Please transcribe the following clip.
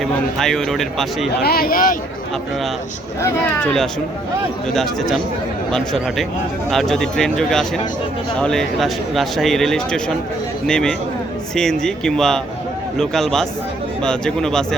এবং হাইওয়ে রোডের পাশেই হাটটি। আপনারা চলে আসুন যদি আসতে চান বানেশ্বর হাটে। আর যদি ট্রেন যোগে আসেন তাহলে রাজশাহী রেল স্টেশন নেমে সিএনজি কিংবা লোকাল বাস বা যে কোনো বাসে।